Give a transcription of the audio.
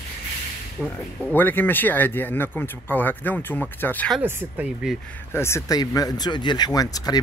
ولكن ماشي عادي انكم تبقاو هكذا وأنتم كثار. شحال السي الطيب ديال الحوانت تقريبا؟